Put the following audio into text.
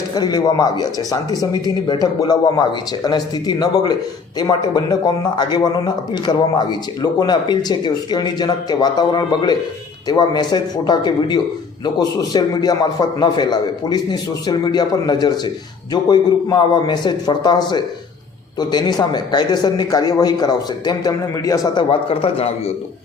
કરી લેવામાં આવ્યા છે. શાંતિ સમિતિની બેઠક બોલાવવામાં આવી છે અને સ્થિતિ ન બગડે તે માટે બંને કોમના આગેવાનોને અપીલ કરવામાં આવી છે. લોકોને અપીલ છે કે ઉશ્કેરણીજનક કે વાતાવરણ બગડે તેવા મેસેજ, ફોટા કે વિડીયો લોકો સોશિયલ મીડિયા મારફત ન ફેલાવે. પોલીસની સોશિયલ મીડિયા પર નજર છે. જો કોઈ ગ્રુપમાં આવા મેસેજ ફરતા હશે તો તેની સામે કાયદેસરની કાર્યવાહી કરાવશે તેમ તેમણે મીડિયા સાથે વાત કરતા જણાવ્યું હતું.